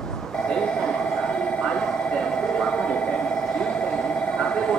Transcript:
停車駅は愛知線分かれて終点佐世保。